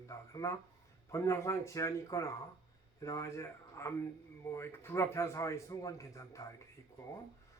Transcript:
그러나 법령상 제한이 있거나 여러 가지 뭐 이렇게 불가피한 상황이 있으면 그건 괜찮다 이렇게 돼 있고.